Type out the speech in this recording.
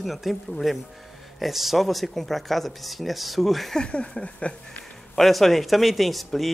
Não tem problema. É só você comprar casa, a piscina é sua. Olha só, gente, também tem split.